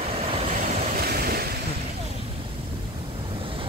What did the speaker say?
(no speech)